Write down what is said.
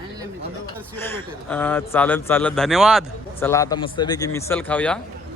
चालेल चालेल, धन्यवाद. चला, आता मस्तपैकी मिसल खाऊया.